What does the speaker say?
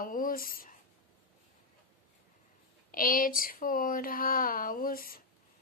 House. H for house.